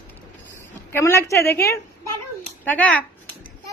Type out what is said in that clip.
কেমন লাগছে দেখি? টাকা।